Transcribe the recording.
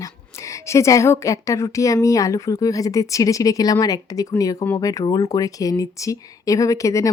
সে যাই হোক, একটা রুটি আমি আলু ফুলকপি ভাজা দিয়ে ছিঁড়ে ছিঁড়ে খেলাম, আর একটা দেখুন এরকমভাবে রোল করে খেয়ে নিচ্ছি। এভাবে খেতে না।